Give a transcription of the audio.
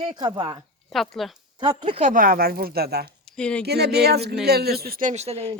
Şey kabağı. Tatlı. Tatlı kabağı var burada da. Yine Gene beyaz güllerle mevcut. süslemişler evin.